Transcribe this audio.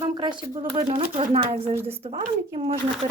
Вам краще було видно, накладна, як завжди, з товаром, яким можна.